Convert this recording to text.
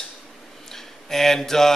And